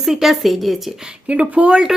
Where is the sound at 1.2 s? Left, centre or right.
Right.